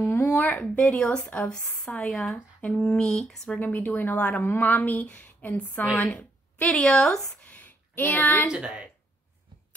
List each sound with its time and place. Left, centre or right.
0.4 s speech: left
3.5 s a woman's voice: left
6.8 s speech: centre
7.4 s a sound: left
8.5 s a woman's voice: centre